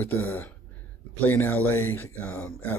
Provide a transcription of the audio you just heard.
With the play in LA,